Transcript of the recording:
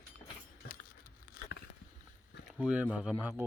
후에 마감하고.